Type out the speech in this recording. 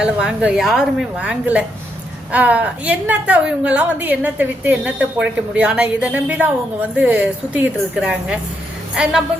வாங்க யாருமே வாங்கலை. என்னத்தை இவங்கெல்லாம் வந்து என்னத்தை விற்று என்னத்தை பிழைக்க முடியும்? ஆனால் இதை நம்பி தான் அவங்க வந்து சுற்றிக்கிட்டு இருக்கிறாங்க. நம்ம.